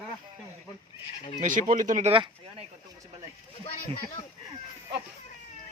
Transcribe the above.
May sipol ito na dara.